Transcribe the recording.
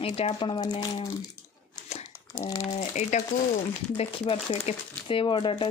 ଏଇଟା ଆପଣମାନେ ଏଇଟାକୁ ଦେଖିପାରୁଥିବେ କେତେ ବଡ଼ଟା।